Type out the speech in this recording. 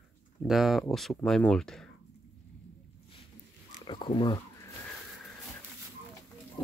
Dar o suc mai mult. Acum.